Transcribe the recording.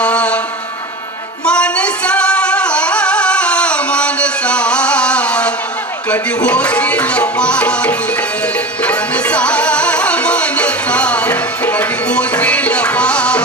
मानसा मानसा, कधी होशील माणूस? मानसा मानसा, कधी होशील.